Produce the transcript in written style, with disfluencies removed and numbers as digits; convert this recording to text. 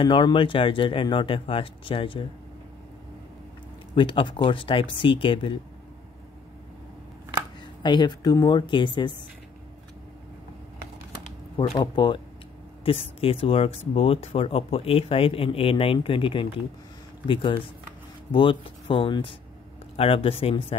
A normal charger and not a fast charger, with of course Type C cable. I have two more cases for Oppo. This case works both for Oppo A5 and A9 2020 because both phones are of the same size.